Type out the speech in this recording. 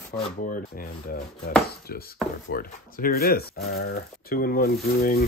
Cardboard, and that's just cardboard. So here it is, our 2-in-1 gluing.